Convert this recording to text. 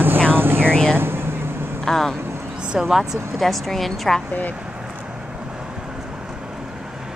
Downtown area. So lots of pedestrian traffic.